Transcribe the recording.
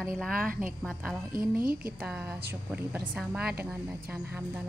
Marilah nikmat Allah ini kita syukuri bersama dengan bacaan hamdalah.